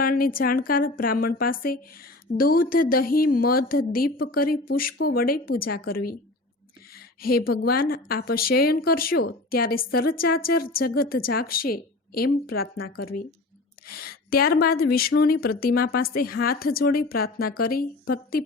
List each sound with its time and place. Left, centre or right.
0.0 s speech: left
7.2 s speech: left